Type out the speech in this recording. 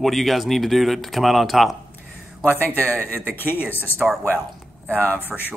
What do you guys need to do to come out on top? Well, I think the key is to start well, for sure.